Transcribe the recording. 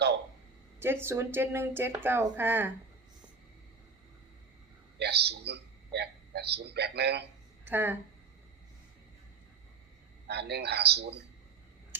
9 70 71 79 ค่ะ 80 8 80 81 ค่ะ 51 50